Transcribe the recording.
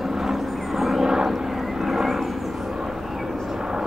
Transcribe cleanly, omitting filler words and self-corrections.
(no speech)